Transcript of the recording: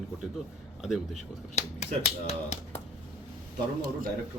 ಕೊಟ್ಟಿದ್ದು ಅದೇ ಉದ್ದೇಶಕ್ಕೋಸ್ಕರ ಅಷ್ಟೇ. ಸರ್, ತರುಣ್ ಅವರು ಡೈರೆಕ್ಟರ್.